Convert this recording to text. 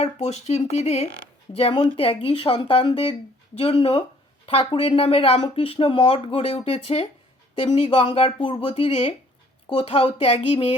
পশ্চিম তীরে যেমন ত্যাগী সন্তানদের জন্য ঠাকুরের নামে রামকৃষ্ণ মঠ গড়ে উঠেছে, তেমনি গঙ্গার পূর্ব তীরে কোথাও ত্যাগী মেয়ে।